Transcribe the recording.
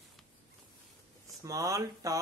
Small tall.